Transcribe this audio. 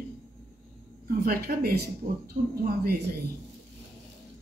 Não vai caber se pôr tudo de uma vez aí.